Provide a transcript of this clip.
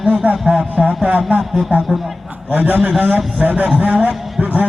นี่ก็ถอดสจอำนาจเกตาคุณ ก็ย้ำอีกครั้งครับสจโคครับพี่โค